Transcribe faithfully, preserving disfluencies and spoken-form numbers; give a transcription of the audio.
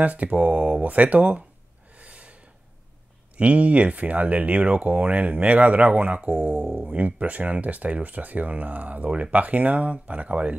Tipo boceto. Y el final del libro con el Mega Dragonaco. Impresionante esta ilustración a doble página para acabar el